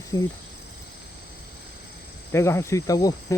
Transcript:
있습니다. 내가 할 수 있다고.